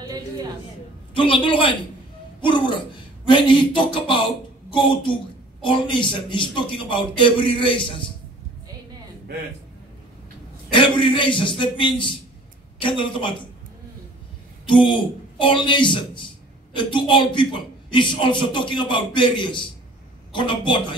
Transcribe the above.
Dou lako yani vuravura. When he talk about go to all nations, he's talking about every races. Amen. Every races, that means keda na tamata. To all nations and to all people. He's also talking about barriers. Ko na border.